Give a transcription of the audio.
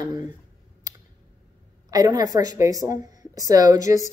I don't have fresh basil, so just